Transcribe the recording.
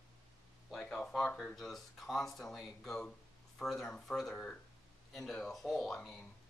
Like Al Fakher, just constantly go further and further into a hole. I mean,